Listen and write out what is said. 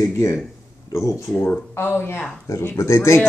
Again, the whole floor. Oh, yeah. But they think.